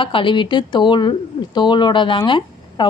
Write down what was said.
கழுவிட்டு தோலோட தாங்க.